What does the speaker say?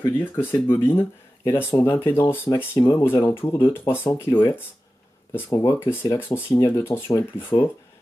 On peut dire que cette bobine, elle a son impédance maximum aux alentours de 300 kHz, parce qu'on voit que c'est là que son signal de tension est le plus fort.